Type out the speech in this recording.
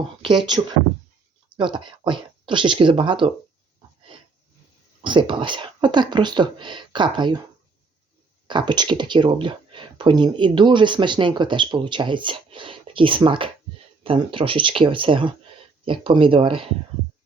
Кетчуп. Отак. Ой, трошечки забагато сипалося. Отак просто капаю. Капочки такі роблю по нім. І дуже смачненько теж виходить. Такий смак. Там трошечки оцього, як помідори.